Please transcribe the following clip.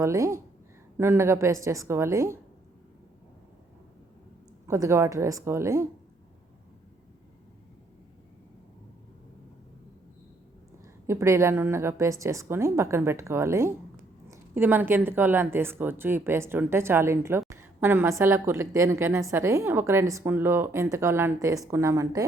నున్నగా పేస్ట్ చేసుకోవాలి. కొద్దిగా వాటర్ వేసుకోవాలి. ఇప్పుడు ఇలా నున్నగా పేస్ట్ చేసుకొని పక్కన పెట్టుకోవాలి. ఇది మనకి ఎంత కావాలో అంత వేసుకోవచ్చు. ఈ పేస్ట్ ఉంటే చాలు ఇంట్లో. మనం మసాలా కూరలకి దేనికైనా సరే ఒక 2 స్పూన్లు ఎంత కావాలో అంత వేసుకున్నామంటే.